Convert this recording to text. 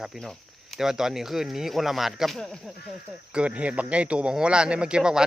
ครับพี่น้อง แต่ว่าตอนนี้คือหนีอลหม่านกับ เกิดเหตุบักใหญ่โตบักโหฬารเนี่ยมาเก็บผักหวาน